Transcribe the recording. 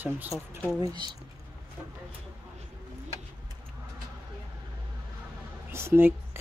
Some soft toys. Snake.